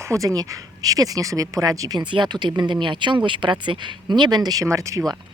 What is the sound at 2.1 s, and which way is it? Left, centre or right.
Speech, right.